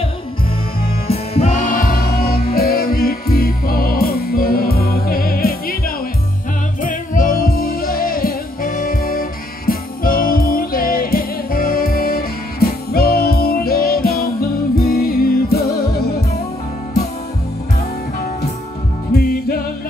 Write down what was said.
Proud Mary, keep on burning. You know it. And we're rolling, rolling, rolling on the river. Cleaned a